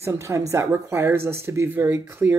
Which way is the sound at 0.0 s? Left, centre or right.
Right.